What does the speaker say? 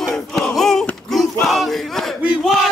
For who? Goof we want.